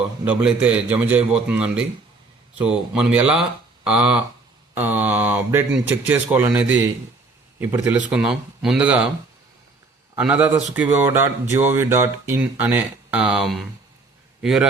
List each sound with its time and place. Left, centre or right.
0.3 s speech: centre
10.2 s speech: centre